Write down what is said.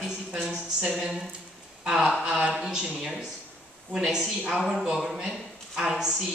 Participants, 7 are engineers. When I see our government, I see